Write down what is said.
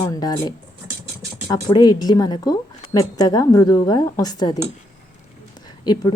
ఉండాలి. అప్పుడే ఇడ్లీ మనకు మెత్తగా మృదువుగా వస్తుంది. ఇప్పుడు.